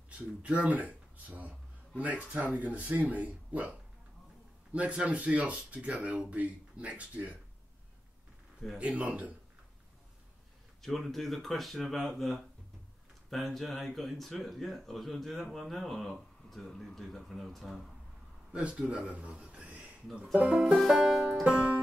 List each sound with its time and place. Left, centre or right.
0.4 s speech: right
4.7 s speech: right
8.7 s speech: right
10.8 s speech: centre
18.5 s a man's voice: right
20.7 s speech: centre
21.5 s music: right